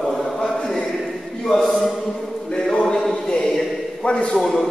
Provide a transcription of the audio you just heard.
Voglio appartenere, io assimilo le loro idee. Quali sono?